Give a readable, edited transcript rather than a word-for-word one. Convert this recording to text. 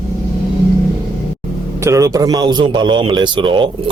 ကျွန်တော်တို့ပထမဦးဆုံးဘာလုပ်ရမလဲဆိုတော့